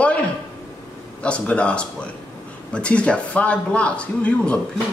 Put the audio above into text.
Boy, that's a good ass boy. Matisse got 5 blocks. He was